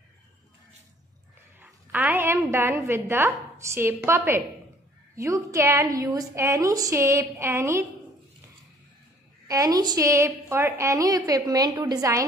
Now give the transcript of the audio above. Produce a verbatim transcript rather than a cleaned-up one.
I am done with the shape puppet. You can use any shape, any, any shape or any equipment to design.